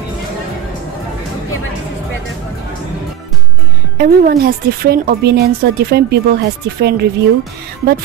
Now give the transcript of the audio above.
Okay, but this is better for me. Everyone has different opinions, so different people has different review. But